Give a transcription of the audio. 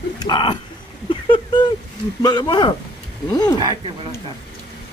Ah. Vale, moja. Ay, qué bueno está.